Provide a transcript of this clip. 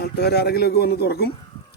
നാട്ടുകാരാരെങ്കിലുമൊക്കെ വന്ന് തുറക്കും.